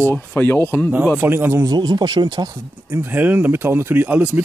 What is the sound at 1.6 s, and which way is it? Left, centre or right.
Speech, right.